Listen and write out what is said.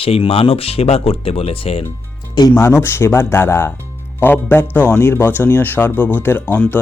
সেই মানব সেবা করতে বলেছেন। এই মানব সেবার দ্বারা অব্যক্ত অনির্বচনীয় সর্বভূতের অন্তর।